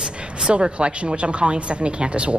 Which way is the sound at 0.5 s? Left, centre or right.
Right.